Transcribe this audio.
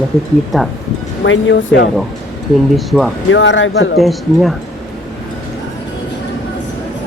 Nakikita. May new siya. Pero hindi swak New arrival. sa taste niya.